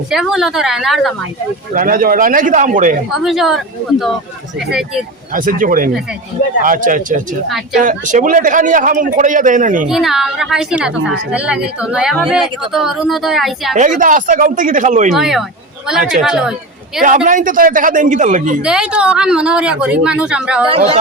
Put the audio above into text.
সে মূলত রায়নার জামাই। রানা কি দাম করে? অফিসর তো এসএসজি। এসএসজি করে নি? আচ্ছা। সেবুলে টাকা নিয়ে খাম করাইয়া দেয় না নি? কি না, আমরা খাইছি না তো স্যার, এর লাগিল তো নয়াভাবে তো অরুণোদয় আইছে। এ কিতা আস্তা গাঁও থেকে টাকা লই নি? হয়, ওলা টাকা লই। আপনার ইনতে তাই টাকা দেন কি তার লাগি? দেই তো ওখান মনে করিয়া গরিব মানুষ আমরা।